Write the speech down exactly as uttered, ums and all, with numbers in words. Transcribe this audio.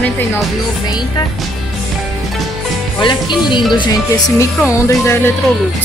noventa e nove reais e noventa centavos. Olha que lindo, gente, esse micro-ondas da Electrolux.